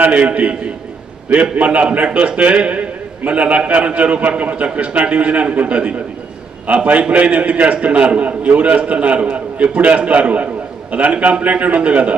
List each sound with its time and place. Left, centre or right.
0.0 s a man's voice: right